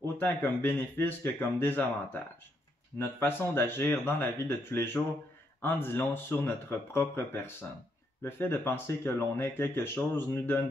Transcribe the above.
Autant comme bénéfice que comme désavantage. Notre façon d'agir dans la vie de tous les jours en dit long sur notre propre personne. Le fait de penser que l'on est quelque chose nous donne